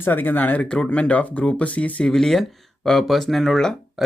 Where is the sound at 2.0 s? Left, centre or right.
Centre.